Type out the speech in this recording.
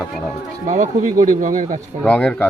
করা হচ্ছে। বাবা খুবই গরিব, রঙের কাজ করে। রঙের কাজ।